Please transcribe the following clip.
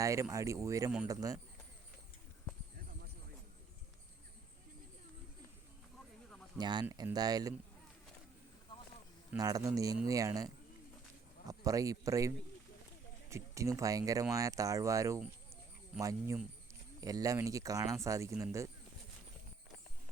4000 അടി ഉയരമുണ്ടെന്ന്. ഞാൻ എന്തായാലും നടന്ന് നീങ്ങുകയാണ്. അപ്പുറയും ഇപ്പുറയും ചുറ്റിനും ഭയങ്കരമായ താഴ്വാരവും മഞ്ഞും എല്ലാം എനിക്ക് കാണാൻ സാധിക്കുന്നുണ്ട്.